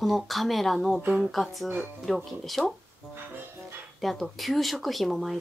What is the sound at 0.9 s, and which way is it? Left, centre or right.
Speech, centre.